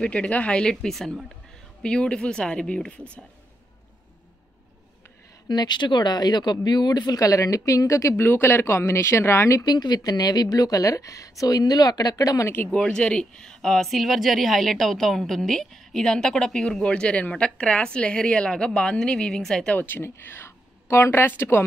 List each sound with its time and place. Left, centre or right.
0.0 s speech: left
0.8 s a woman's voice: centre
5.8 s speech: left
7.0 s speech: left
8.2 s speech: left
9.6 s speech: left
12.7 s speech: centre
19.7 s speech: left